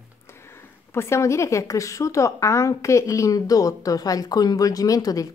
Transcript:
Possiamo dire che è cresciuto anche l'indotto, cioè il coinvolgimento del